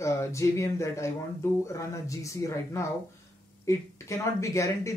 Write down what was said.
JVM that I want to run a GC right now, it cannot be guaranteed.